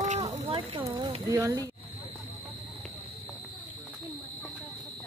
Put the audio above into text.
The only.